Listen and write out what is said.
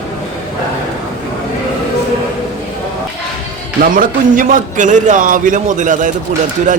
നമ്മുടെ കുഞ്ഞു മക്കള് രാവിലെ മുതൽ, അതായത് പുലർച്ചെ ഒരു